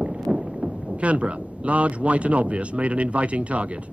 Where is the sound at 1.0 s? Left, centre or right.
Right.